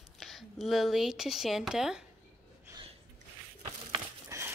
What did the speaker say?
Lily to Santa.